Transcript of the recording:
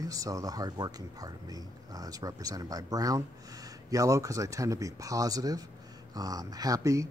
So the hardworking part of me is represented by brown. Yellow, because I tend to be positive, happy.